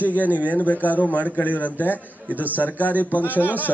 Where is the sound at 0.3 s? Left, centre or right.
Left.